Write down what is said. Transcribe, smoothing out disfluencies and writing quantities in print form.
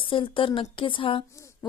असेल तर नक्कीच हा.